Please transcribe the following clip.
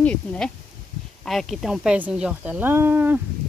Bonito, né? Aí aqui tem um pezinho de hortelã.